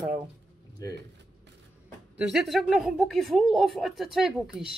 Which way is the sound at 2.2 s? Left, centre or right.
Centre.